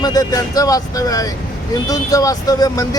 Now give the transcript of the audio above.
त्यांचं वास्तव्य आहे, हिंदूंचं वास्तव्य मंदिर.